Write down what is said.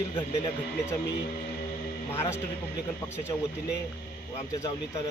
घडलेल्या घटनेचा मी महाराष्ट्र रिपब्लिकन पक्षाच्या वतीने व आमच्या जावली.